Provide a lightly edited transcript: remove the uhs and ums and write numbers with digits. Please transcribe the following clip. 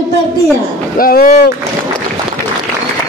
Partía. ¡Bravo!